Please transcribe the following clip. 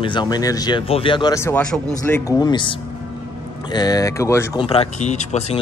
É uma energia. Vou ver agora se eu acho alguns legumes que eu gosto de comprar aqui, tipo assim,